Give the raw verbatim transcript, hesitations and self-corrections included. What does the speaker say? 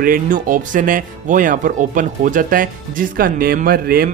Brand new option है वो यहाँ पर ओपन हो जाता है, जिसका नेम है रैम।